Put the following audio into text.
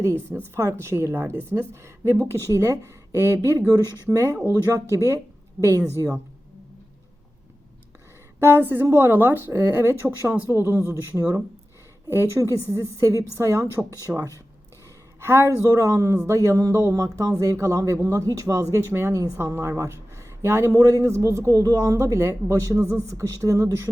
Değilsiniz. Farklı şehirlerdesiniz ve bu kişiyle bir görüşme olacak gibi benziyor. Ben sizin bu aralar evet çok şanslı olduğunuzu düşünüyorum. Çünkü sizi sevip sayan çok kişi var. Her zor anınızda yanında olmaktan zevk alan ve bundan hiç vazgeçmeyen insanlar var. Yani moraliniz bozuk olduğu anda bile başınızın sıkıştığını düşün.